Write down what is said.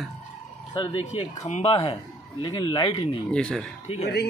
Sir देखिए, खंबा है लेकिन लाइट नहीं। जी सर। ठीक है।